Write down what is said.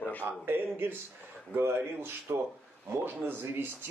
А Энгельс говорил, что можно завести